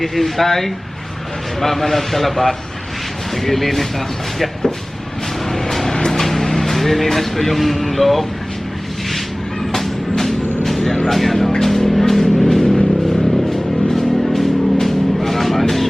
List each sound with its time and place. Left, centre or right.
0.0 s a man's voice: centre
5.5 s music: centre
6.1 s speech: centre
9.7 s music: centre
11.0 s speech: centre
11.6 s music: centre